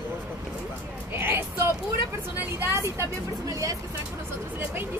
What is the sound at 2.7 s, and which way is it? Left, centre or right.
Speech, right.